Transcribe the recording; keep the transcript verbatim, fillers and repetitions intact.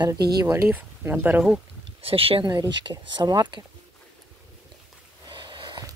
Серед її валів на берегу священної річки Самарки.